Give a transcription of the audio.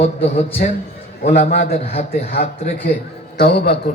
হচ্ছেন, ওলামাদের হাতে হাত রেখে তওবা।